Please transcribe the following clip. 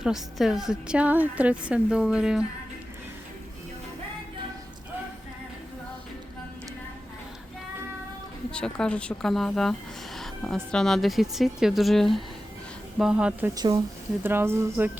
Просте взуття 30 доларів. Хоча кажуть, що Канада страна дефіцитів, дуже багато чого відразу закінчується.